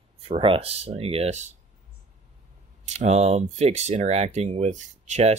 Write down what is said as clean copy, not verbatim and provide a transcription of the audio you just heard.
for us, I guess. Fix interacting with chest.